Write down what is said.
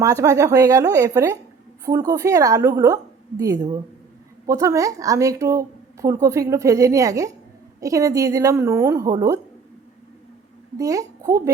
মাছ ভাজা হয়ে গেল। এরপরে ফুলকপি আর আলুগুলো দিয়ে দেবো। প্রথমে আমি একটু ফুলকপিগুলো ভেজে নিই আগে। এখানে দিয়ে দিলাম নুন, হলুদ দিয়ে খুব।